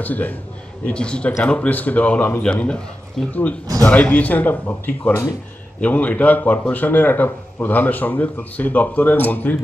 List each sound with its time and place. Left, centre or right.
0.0 s speech: left
0.8 s a man's voice: centre
5.8 s speech: left